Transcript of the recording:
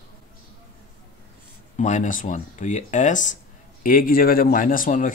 -1। तो ये S A की जगह जब -1।